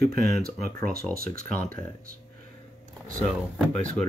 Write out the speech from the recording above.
Two pins across all six contacts. So basically what